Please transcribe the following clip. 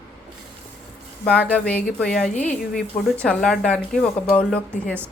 బాగా వేగిపోయాయి. ఇవి ఇప్పుడు చల్లారడానికి ఒక బౌల్లోకి తీసేసుకుందాం.